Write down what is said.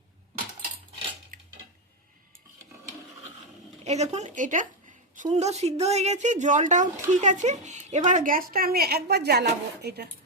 এই দেখুন, এটা সুন্দর সিদ্ধ হয়ে গেছে, জলটাও ঠিক আছে। এবার গ্যাসটা আমি একবার জ্বালাবো এটা।